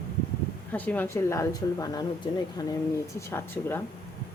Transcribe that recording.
খাসি মাংসের লাল ঝোল বানানোর জন্য এখানে আমি নিয়েছি 700 গ্রাম।